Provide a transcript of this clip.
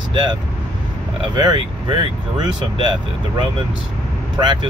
Death, a very, very gruesome death. The Romans practiced